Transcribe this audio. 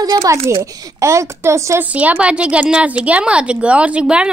Ekto.